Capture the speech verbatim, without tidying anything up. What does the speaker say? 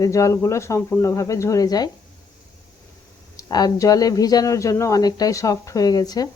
জলগুলো সম্পূর্ণভাবে ঝরে যায় আর জলে ভিজানোর জন্য অনেকটাই সফট হয়ে গেছে।